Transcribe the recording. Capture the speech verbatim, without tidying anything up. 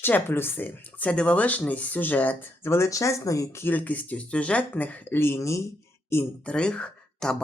Ще плюси – це дивовижний сюжет з величезною кількістю сюжетних ліній, інтриг та.